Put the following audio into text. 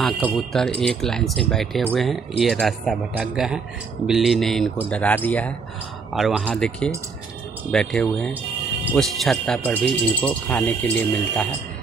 कबूतर एक लाइन से बैठे हुए हैं। ये रास्ता भटक गए हैं, बिल्ली ने इनको डरा दिया है। और वहाँ देखिए बैठे हुए हैं, उस छत्ता पर भी इनको खाने के लिए मिलता है।